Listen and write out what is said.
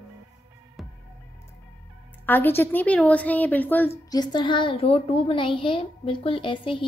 आगे जितनी भी रोज़ हैं ये बिल्कुल जिस तरह रो 2 बनाई है बिल्कुल ऐसे ही।